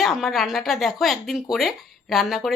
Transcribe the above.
আমার রান্নাটা দেখো একদিন করে রান্না করে।